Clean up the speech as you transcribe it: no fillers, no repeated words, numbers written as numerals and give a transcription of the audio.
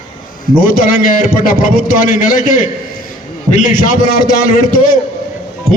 నూతనంగా ఏర్పడ్డ ప్రభుత్వాన్ని నెలకి పిల్లి శాపనార్థాలు పెడుతూ.